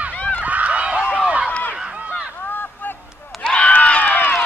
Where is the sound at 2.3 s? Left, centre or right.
Left.